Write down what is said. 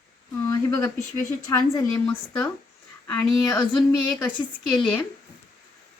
हे बघा, पिशवी अशी छान झाली आहे मस्त. आणि अजून मी एक अशीच केली आहे.